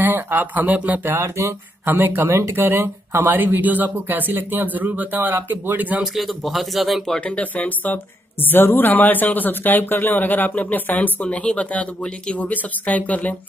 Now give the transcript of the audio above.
हैं। आप हमें अपना प्यार दें, हमें कमेंट करें, हमारी वीडियोस आपको कैसी लगती हैं आप ज़रूर बताएं। और आपके बोर्ड एग्जाम्स के लिए तो बहुत ही ज़्यादा इंपॉर्टेंट है फ्रेंड्स, तो आप ज़रूर हमारे चैनल को सब्सक्राइब कर लें। और अगर आपने अपने फ्रेंड्स को नहीं बताया तो बोलिए कि वो भी सब्सक्राइब कर लें।